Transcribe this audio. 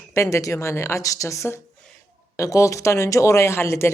Ben de diyorum hani açıkçası koltuktan önce orayı halledelim.